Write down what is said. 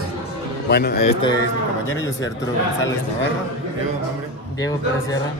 Bueno, este es mi compañero, yo soy Arturo González Navarro. Diego, nombre. Diego Pérez Sierra.